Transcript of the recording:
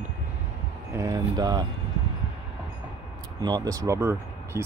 And not this rubber piece.